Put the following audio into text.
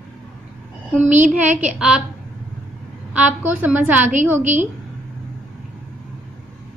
उम्मीद है कि आपको समझ आ गई होगी।